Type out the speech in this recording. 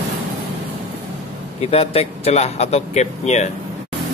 Kita cek celah atau gapnya.